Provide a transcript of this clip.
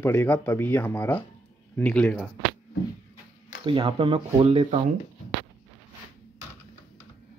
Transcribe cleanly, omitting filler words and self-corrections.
पड़ेगा, तभी ये हमारा निकलेगा। तो यहाँ पे मैं खोल लेता हूँ।